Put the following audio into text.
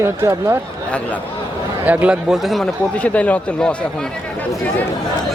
হচ্ছে আপনার 1 লাখ। 1 লাখ বলতেছে, মানে 25-এ তাইলে হচ্ছে লস এখন। 25-এ।